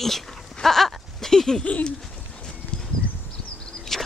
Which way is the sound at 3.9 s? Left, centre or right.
Centre.